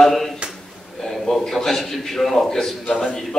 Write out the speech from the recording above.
뭐 격화시킬 필요는 없겠습니다만 일반.